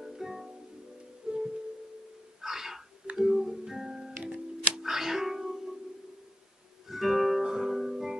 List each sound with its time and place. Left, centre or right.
0.0 s music: centre
2.4 s a sound: centre
3.2 s music: centre
4.8 s music: centre
6.9 s music: centre